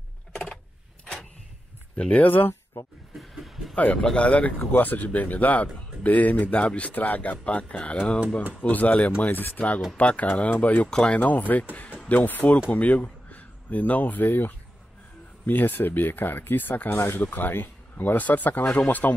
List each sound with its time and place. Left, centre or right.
2.0 s speech: left
3.2 s a sound: centre
3.7 s speech: left
4.3 s speech: left
9.2 s speech: left
10.9 s speech: centre
11.1 s speech: left